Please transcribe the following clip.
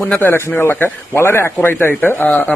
മുന്നത്തെ ഇലക്ഷനുകളിലൊക്കെ വളരെ ആക്യുറേറ്റ് ആയിട്ട്.